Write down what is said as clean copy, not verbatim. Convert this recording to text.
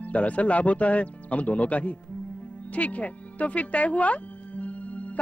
दरअसल लाभ होता है हम दोनों का ही। ठीक है, तो फिर तय हुआ।